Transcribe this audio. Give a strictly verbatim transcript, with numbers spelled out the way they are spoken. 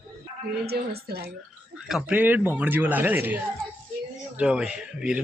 જેવો મસ્ત લાગે. કમ્પ્લીટ બમણ જેવો લાગે છે. જો ભાઈ, વીર.